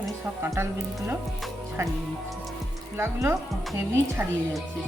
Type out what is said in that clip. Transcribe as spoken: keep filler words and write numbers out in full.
আমি সব কাঁঠাল বীজগুলো ছাড়িয়ে নিচ্ছি। ছোলাগুলো এমনিই ছাড়িয়ে যাচ্ছে।